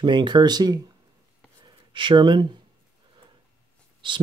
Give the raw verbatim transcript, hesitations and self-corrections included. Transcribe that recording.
Jermaine Kersey, Sherman,